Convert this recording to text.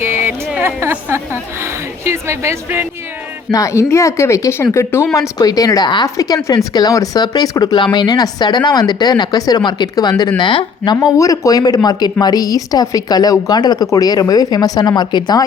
Yes. She is my best friend here. நான் இந்தியாவுக்கு வெக்கேஷனுக்கு 2 months போயிட்டு என்னோட ஆஃப்ரிக்கன் ஃப்ரெண்ட்ஸ்க்கெல்லாம் ஒரு சர்ப்ரைஸ் கொடுக்கலாமேன்னு நான் சடனாக வந்துட்டு நக்கசேரோ மார்க்கெட்டுக்கு வந்திருந்தேன். நம்ம ஊர் கோயம்பேடு மார்க்கெட் மாதிரி ஈஸ்ட் ஆஃப்ரிக்காவில் உகாண்டால இருக்கக்கூடிய ரொம்பவே ஃபேமஸான மார்க்கெட் தான்.